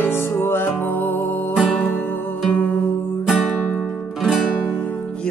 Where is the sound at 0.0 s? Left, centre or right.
Left.